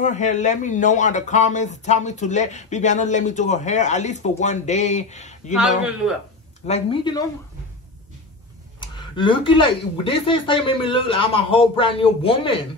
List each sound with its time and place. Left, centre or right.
0.0 s speech: left
5.5 s a man's voice: centre
6.7 s speech: centre
8.8 s speech: centre